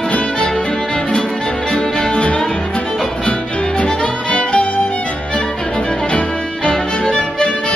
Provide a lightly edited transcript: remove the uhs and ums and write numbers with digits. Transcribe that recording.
(no speech)